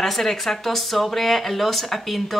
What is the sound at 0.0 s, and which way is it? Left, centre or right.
Speech, centre.